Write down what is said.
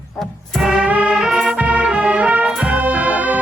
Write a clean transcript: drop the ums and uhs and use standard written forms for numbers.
(no speech)